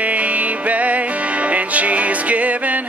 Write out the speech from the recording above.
Baby, and she's giving.